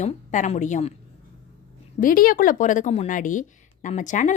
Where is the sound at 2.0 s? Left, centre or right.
Left.